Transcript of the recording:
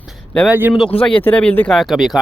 Level 29'a getirebildik ayakkabıyı.